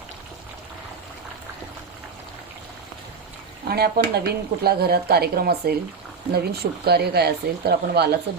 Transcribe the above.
आणि आपण नवीन कुठला घरात कार्यक्रम असेल, नवीन शुभकार्य काय असेल तर आपण वालाचं.